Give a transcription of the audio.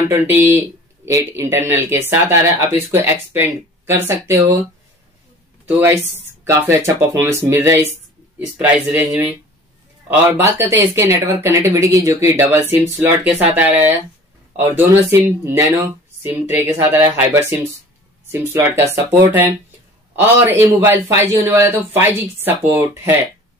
128 internal के साथ आ रहा है। आप इसको एक्सपेंड कर सकते हो। तो गाइस काफी अच्छा परफॉर्मेंस मिल रहा है इस प्राइस रेंज में। और बात करते हैं इसके नेटवर्क कनेक्टिविटी की, जो कि double SIM slot के साथ आ रहा है और दोनों SIM nano SIM tray के साथ आ रहा है। Hybrid SIM slot का सपोर्ट है और ये मोबाइल 5G होने वाला है तो 5G support है।